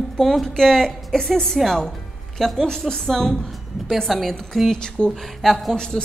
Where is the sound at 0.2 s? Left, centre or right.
Centre.